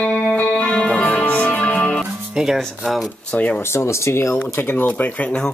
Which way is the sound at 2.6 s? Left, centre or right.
Centre.